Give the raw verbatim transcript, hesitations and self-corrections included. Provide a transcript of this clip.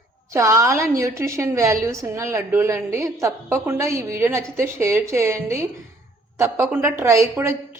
చాలా nutrition values ఉన్న లడ్డూలండి. తప్పకుండా ఈ వీడియో నచ్చితే షేర్ చేయండి. తప్పకుండా ట్రై కూడా.